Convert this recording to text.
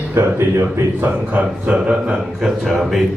Tatiyampi saṅghaṃ saraṇaṃ gacchāmi.